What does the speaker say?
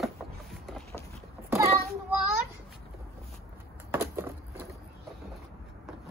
Found one.